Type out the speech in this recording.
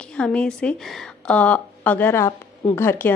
हमें इसे अगर आप घर के